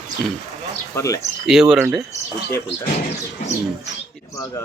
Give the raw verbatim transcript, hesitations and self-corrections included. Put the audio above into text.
పర్లే. ఏ ఊరండి? గుద్దేకుంట. ఉమ్. బాగా.